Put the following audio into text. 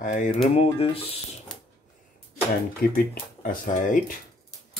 I remove this and keep it aside.